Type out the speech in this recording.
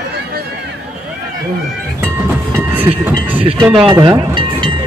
System ଦେବା ଭୟା।